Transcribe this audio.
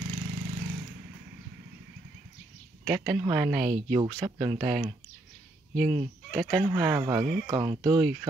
Các cánh hoa này dù sắp gần tàn, nhưng các cánh hoa vẫn còn tươi.